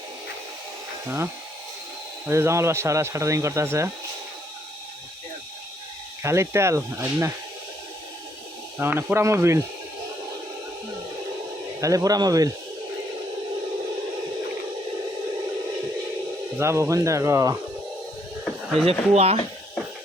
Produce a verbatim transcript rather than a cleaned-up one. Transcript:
হ্যাঁ, ওই যে জামাল বাসারা শাটারিং করতেছে, খালি তেল আর না, তার মানে পুরা মোবিল, খালি পুরা মোবিল। যাবো কোন দেখো, এই যে কুয়া।